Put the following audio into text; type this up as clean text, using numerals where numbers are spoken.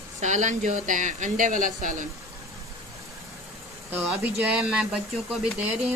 सालन जो होता है, अंडे वाला सालन। तो अभी जो है मैं बच्चों को भी दे रही हूँ।